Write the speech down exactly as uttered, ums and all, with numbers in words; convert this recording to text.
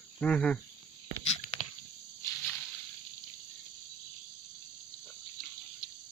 ಹ್ಮ್ ಹ್ಮ್.